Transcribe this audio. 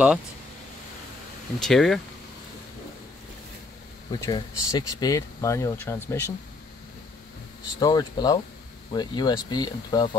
Cloth interior with your 6-speed manual transmission, storage below with USB and 12